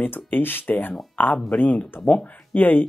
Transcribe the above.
Externo, abrindo, tá bom? E aí